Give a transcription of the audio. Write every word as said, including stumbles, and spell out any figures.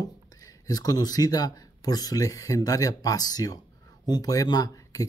Es conocida por su legendaria Passio, un poema que